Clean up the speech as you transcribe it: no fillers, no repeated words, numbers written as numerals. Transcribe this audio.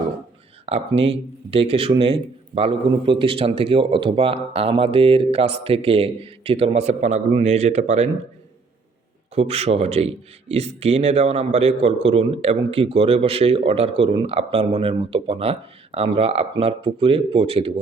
আপনি দেখে শুনে ভালো কোনো প্রতিষ্ঠান থেকে অথবা আমাদের কাছ থেকে চিতল মাছের পোনাগুলো নিয়ে যেতে পারেন খুব সহজেই। স্ক্রিনে দেওয়া নাম্বারে কল করুন এবং কি ঘরে বসেই অর্ডার করুন আপনার মনের মতো পোনা, আমরা আপনার পুকুরে পৌঁছে দেব।